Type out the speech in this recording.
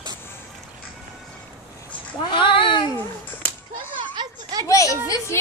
Why? Wait, is this you?